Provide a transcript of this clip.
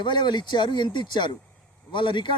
ఎవరెవరు ఇచ్చారు, ఎంత ఇచ్చారు, వాళ్ళ రికార్డ్.